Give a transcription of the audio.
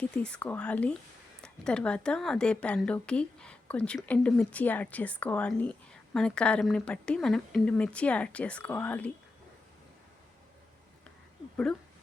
తీసుకోవాలి. తర్వాత అదే ప్యాన్లోకి కొంచెం ఎండుమిర్చి యాడ్ చేసుకోవాలి. మన కారంని బట్టి మనం ఎండుమిర్చి యాడ్ చేసుకోవాలి. ఇప్పుడు.